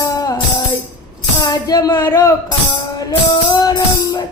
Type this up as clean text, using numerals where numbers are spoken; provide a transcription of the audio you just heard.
આજ મારો કાનો રમતો.